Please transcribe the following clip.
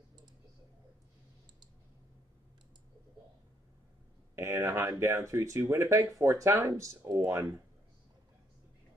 Anaheim down through to Winnipeg 4 times. 1,